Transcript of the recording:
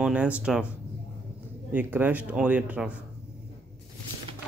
Known as trough, a crest or a trough.